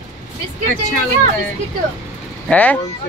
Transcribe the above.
Biscuit चाहिए क्या? Biscuit है?